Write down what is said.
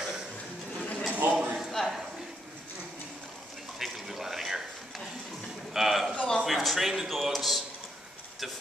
Hungry. Take the wheel out of here. We've trained the dogs to